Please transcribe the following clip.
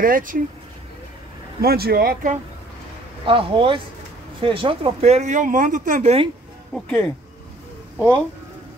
Mandioca, arroz, feijão tropeiro e eu mando também o quê? O